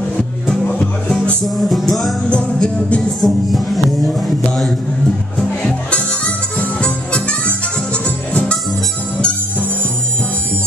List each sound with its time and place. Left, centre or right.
0.7 s music: centre
1.4 s music: centre
2.2 s music: centre
3.2 s music: centre
5.6 s music: centre